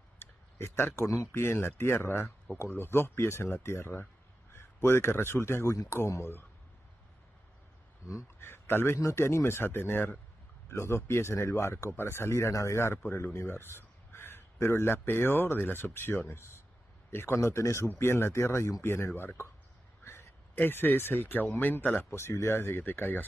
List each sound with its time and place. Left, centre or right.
0.2 s a sound: left
1.0 s speech: left
1.3 s speech: left
8.4 s a man's voice: left
22.1 s speech: left